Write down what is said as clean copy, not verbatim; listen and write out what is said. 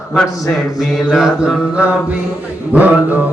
আসছে মিলাদুন নবী বলো।